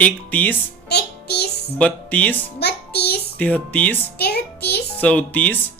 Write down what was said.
31, 31, 32, 32, 33, 33, 34.